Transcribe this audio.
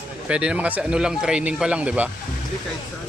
Pwede naman kasi ano lang, training pa lang, di ba? Hindi, kahit saan.